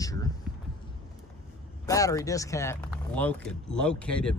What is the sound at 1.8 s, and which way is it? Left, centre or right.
Speech, centre.